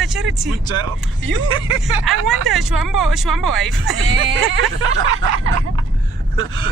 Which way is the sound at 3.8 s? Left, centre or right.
Right.